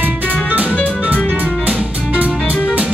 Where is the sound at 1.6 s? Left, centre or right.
Right.